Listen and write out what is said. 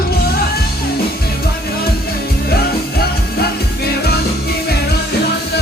เมรอนเมรอน เมรอนเมรอน